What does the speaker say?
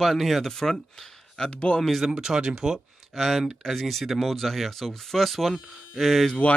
Button here at the front. At the bottom is the charging port, and as you can see, the modes are here. So the first one is